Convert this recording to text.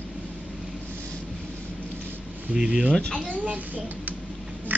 Puri Riwaj.